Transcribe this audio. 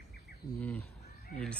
E eles